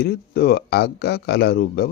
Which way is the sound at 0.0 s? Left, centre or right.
Left.